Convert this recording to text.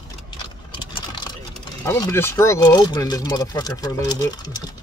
I'm gonna just struggle opening this motherfucker for a little bit.